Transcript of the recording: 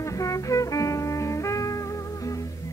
(no speech)